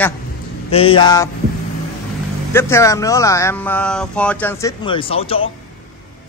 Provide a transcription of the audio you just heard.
Thì tiếp theo em nữa là em Ford Transit 16 chỗ.